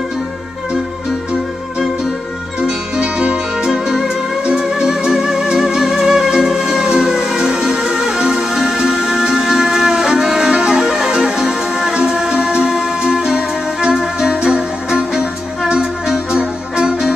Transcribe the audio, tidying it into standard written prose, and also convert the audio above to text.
(no speech)